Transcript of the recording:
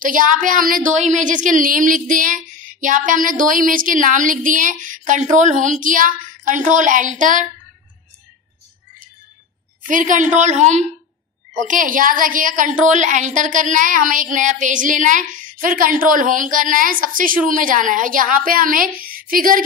तो यहाँ पे हमने दो इमेजेस के नेम लिख दिए हैं, यहाँ पे हमने दो इमेज के नाम लिख दिए हैं। कंट्रोल होम किया, कंट्रोल एंटर, फिर control home. Okay, याद रखिएगा कंट्रोल एंटर करना है, हमें एक नया पेज लेना है, फिर कंट्रोल होम करना है, सबसे शुरू में जाना है। यहाँ पे हमें फिगर।